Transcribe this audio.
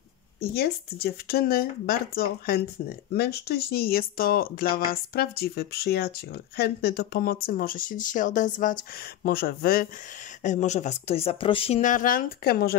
Jest, dziewczyny, bardzo chętny. Mężczyźni, jest to dla Was prawdziwy przyjaciel. Chętny do pomocy, może się dzisiaj odezwać, może Wy, może Was ktoś zaprosi na randkę, może